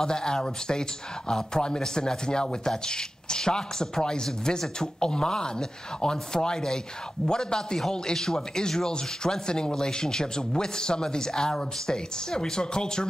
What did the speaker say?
Other Arab states, Prime Minister Netanyahu with that shock surprise visit to Oman on Friday. What about the whole issue of Israel's strengthening relationships with some of these Arab states? Yeah, we saw culture.